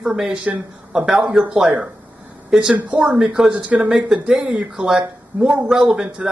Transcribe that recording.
Information about your player. It's important because it's going to make the data you collect more relevant to that.